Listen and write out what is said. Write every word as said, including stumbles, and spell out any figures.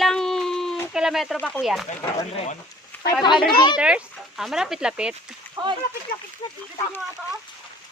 Ilang kilometro pa, kuya? five hundred meters? Ah, malapit-lapit. Lapit-lapit na dito.